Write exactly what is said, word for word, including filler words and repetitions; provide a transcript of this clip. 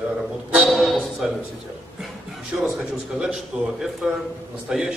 Работу по социальным сетям. Еще раз хочу сказать, что это настоящий